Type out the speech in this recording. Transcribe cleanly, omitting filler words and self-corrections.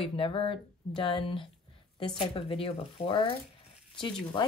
We've never done this type of video before. Did you like?